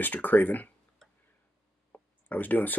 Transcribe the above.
Mr. Craven. I was doing so.